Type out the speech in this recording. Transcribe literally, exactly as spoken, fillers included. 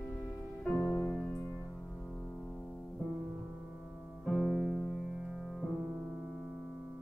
(no speech)